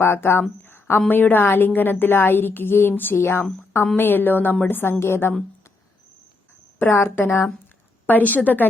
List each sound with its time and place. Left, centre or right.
0.0 s a woman's voice: left
0.6 s a sound: left
1.0 s a woman's voice: left
6.7 s a woman's voice: left